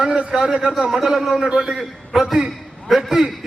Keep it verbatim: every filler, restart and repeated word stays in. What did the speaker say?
కాంగ్రెస్ కార్యకర్త, మండలంలో ఉన్నటువంటి ప్రతి వ్యక్తి.